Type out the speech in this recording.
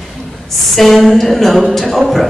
Send a note to Oprah.